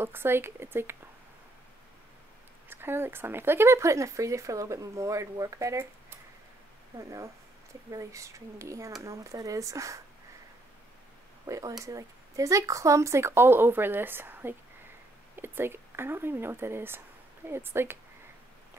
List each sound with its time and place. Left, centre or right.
0.0 s speech: right
2.7 s speech: right
7.0 s speech: right
11.4 s speech: right